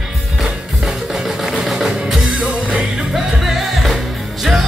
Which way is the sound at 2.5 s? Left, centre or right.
Right.